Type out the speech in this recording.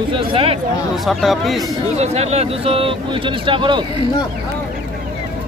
260। 260 টাকা পিস। 260 না, 220-40 টাকা করো। না।